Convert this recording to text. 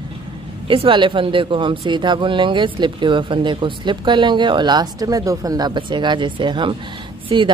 इस वाले फंदे को हम सीधा बुन लेंगे, स्लिप किए हुए फंदे को स्लिप कर लेंगे और लास्ट में 2 फंदा बचेगा जिसे हम सीधा।